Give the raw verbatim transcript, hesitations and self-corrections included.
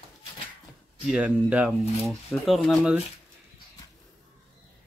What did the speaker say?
എന്റെ അമ്മോ, ഇത് തുറന്നത്.